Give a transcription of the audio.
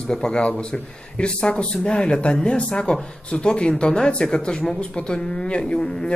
Be pagalbos. Ir jis sako su meile, tą ne sako su tokia intonacija, kad tas žmogus po to jau.